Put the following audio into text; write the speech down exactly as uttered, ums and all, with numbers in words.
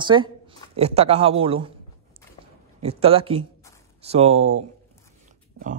Esta caja bolo, esta de aquí. So, uh,